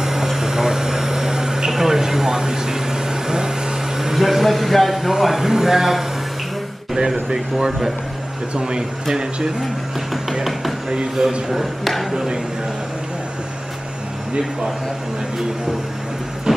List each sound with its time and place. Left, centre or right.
0.0 s air conditioning: centre
4.0 s speech: centre
7.0 s speech: centre
8.5 s speech: right
11.2 s speech: centre
11.8 s speech: centre
16.5 s vehicle: centre